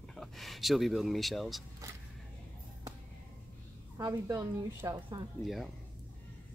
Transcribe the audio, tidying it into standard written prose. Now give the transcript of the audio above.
She'll be building me shelves. I'll be building you shelves, huh? Yeah.